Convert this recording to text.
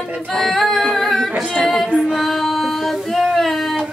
Virgin Mother.